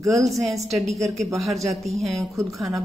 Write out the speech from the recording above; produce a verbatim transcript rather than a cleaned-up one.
Girls हैं, study करके बाहर जाती हैं, खुद खाना।